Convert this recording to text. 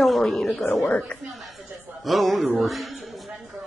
Don't want you to go to work. I don't want to go to work.